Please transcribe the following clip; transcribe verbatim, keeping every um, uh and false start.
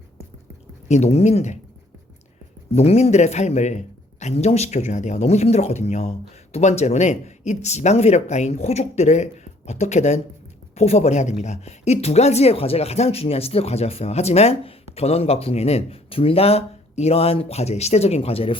이 농민들, 농민들의 삶을 안정시켜줘야 돼요. 너무 힘들었거든요. 두 번째로는 이 지방 세력가인 호족들을 어떻게든 포섭을 해야 됩니다. 이 두 가지의 과제가 가장 중요한 시대적 과제였어요. 하지만 견훤과 궁예는 둘 다 이러한 과제, 시대적인 과제를.